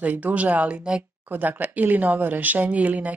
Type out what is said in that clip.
i duže, ali neko, dakle, ili novo rešenje ili